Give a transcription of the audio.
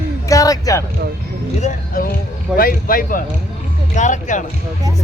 Correct ആണ്. ഇത് വൈഫാണ്. കറക്റ്റ് ആണ്.